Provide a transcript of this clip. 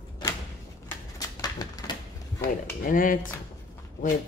Wait a minute. With